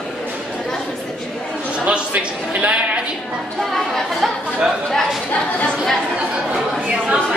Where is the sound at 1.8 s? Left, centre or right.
Right.